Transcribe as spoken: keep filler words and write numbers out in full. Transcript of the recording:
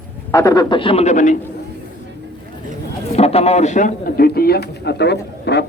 ಆ ಥರದ ತಕ್ಷಣ ಮುಂದೆ ಬನ್ನಿ. ಪ್ರಥಮ ವರ್ಷ, ದ್ವಿತೀಯ ಅಥವಾ.